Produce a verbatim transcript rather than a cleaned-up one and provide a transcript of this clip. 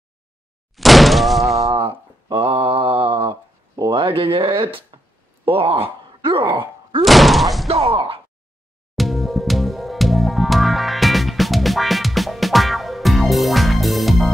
Ah, ah, lagging it. Ah, ah, ah, ah.